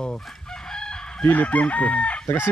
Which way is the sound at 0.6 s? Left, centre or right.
Centre.